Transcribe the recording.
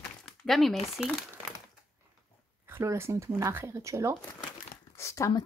גם ממסי. יכלו לשים תמונה אחרת שלו. סתם.